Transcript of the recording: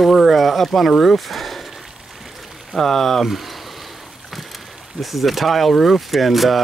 We're up on a roof. This is a tile roof, and